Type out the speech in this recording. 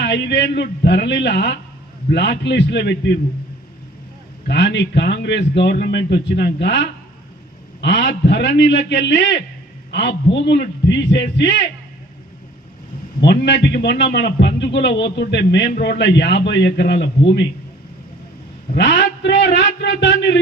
5 ఏళ్ళు ధరలిలా బ్లాక్ లిస్ట్లో పెట్టిర్రు. కానీ కాంగ్రెస్ గవర్నమెంట్ వచ్చినాక ఆ ధరణిలకెళ్ళి ఆ భూములు తీసేసి మొన్నటికి మొన్న మన పంజుగుల పోతుంటే మెయిన్ రోడ్ల 50 ఎకరాల భూమి రాత్రో రాత్రో దాన్ని.